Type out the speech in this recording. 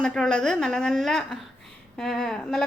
വന്നിട്ടുള്ളത്. നല്ല നല്ല നല്ല.